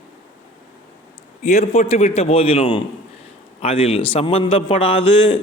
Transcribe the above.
ஏற்பட்டுவிட்ட போதிலும் அதில் சம்பந்தப்படாது.